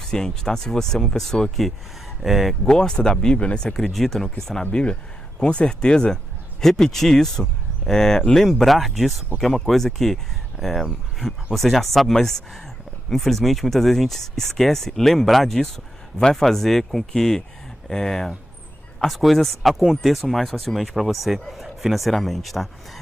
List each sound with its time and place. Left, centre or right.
0.0 s speech: centre
2.2 s speech: centre
2.6 s speech: centre
3.7 s speech: centre
8.4 s speech: centre